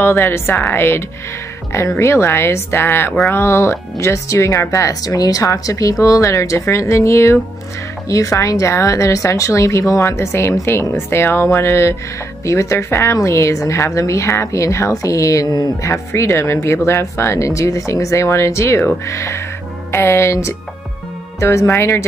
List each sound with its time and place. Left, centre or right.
0.0 s a woman's voice: left
15.8 s speech: left